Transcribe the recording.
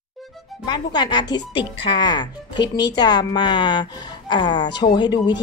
บ้านผู้การอาร์ติสติกค่ะ คลิปนี้จะมา โชว์ให้ดูวิธี